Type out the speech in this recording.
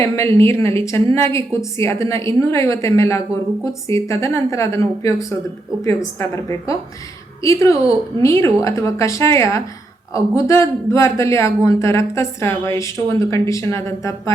ml ನೀರಿನಲ್ಲಿ ಚೆನ್ನಾಗಿ ಕುದಿಸಿ ಅದನ್ನು 250 ml ಆಗುವವರೆಗೂ ಕುದಿಸಿ ತದನಂತರ ಅದನ್ನು ಉಪಯೋಗಿಸ್ತಾ ಬರಬೇಕು. ಇದ್ರ ನೀರು ಅಥವಾ ಕಷಾಯ ಗುದದ್ವಾರದಲ್ಲಿ ಆಗುವಂಥ ರಕ್ತಸ್ರಾವ, ಎಷ್ಟೋ ಒಂದು ಕಂಡೀಷನ್ ಆದಂಥ.